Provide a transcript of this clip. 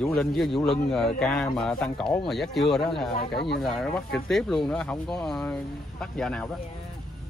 Vũ Linh với Vũ Lưng ca mà tăng cổ mà giấc trưa đó là kể như là nó bắt trực tiếp luôn đó, không có tắt giờ nào đó.